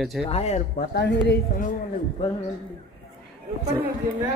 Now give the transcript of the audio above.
का यार, पता नहीं रही, ऊपर में।